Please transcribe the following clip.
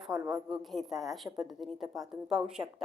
Fall घ्यायचा आहे. अशा पद्धतीने इथं पहा, तुम्ही पाहू शकता.